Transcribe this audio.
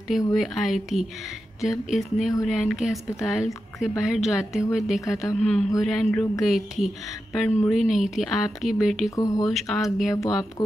हुए आई थी जब इसने हुरैन के अस्पताल से बाहर जाते हुए देखा था। हुरैन रुक गई थी पर मुड़ी नहीं थी। आपकी बेटी को होश आ गया, वो आपको।